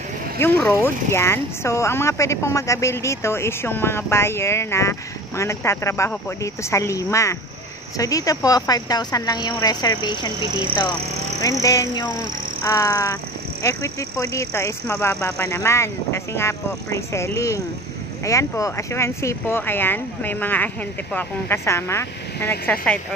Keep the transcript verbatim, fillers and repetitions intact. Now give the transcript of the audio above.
Yung road, yan. So, ang mga pwede pong mag-avail dito is yung mga buyer na mga nagtatrabaho po dito sa Lima. So, dito po, five thousand lang yung reservation fee dito. And then, yung uh, equity po dito is mababa pa naman. Kasi nga po, pre-selling. Ayan po, as you can see po, ayan, may mga ahente po akong kasama na nagsa-site.